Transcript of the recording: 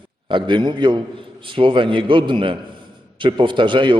A gdy mówią słowa niegodne, czy powtarzają